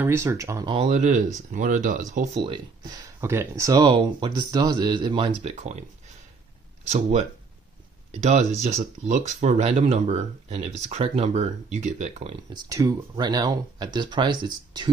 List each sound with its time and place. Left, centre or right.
0.0 s speech: centre; by 2.2 s right
3.2 s speech: centre; by 5.9 s right
6.9 s speech: right